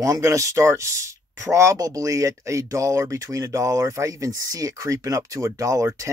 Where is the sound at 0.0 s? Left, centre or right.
Right.